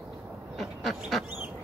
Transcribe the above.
(no speech)